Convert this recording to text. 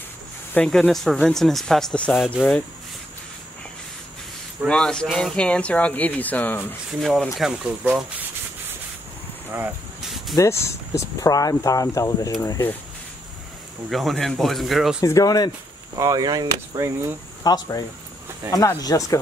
Thank goodness for Vince and his pesticides, right? You want skin cancer? I'll give you some. Just give me all them chemicals, bro. All right. This is prime time television right here. We're going in, boys and girls. He's going in. Oh, you're not even going to spray me? I'll spray you. Thanks. I'm not just going to